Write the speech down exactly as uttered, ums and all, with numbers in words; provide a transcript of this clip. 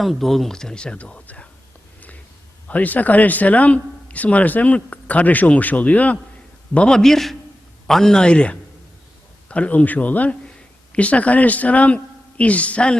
Doğdu muhtemelen, İshak doğdu. Hazreti İshak Aleyhisselam İsmail Aleyhisselam'ın kardeşi olmuş oluyor. Baba bir, anne ayrı. Kardeş olmuş oluyorlar. İshak Aleyhisselam İshak.